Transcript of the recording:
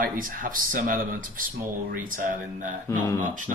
Likely to have some element of small retail in there. Not much.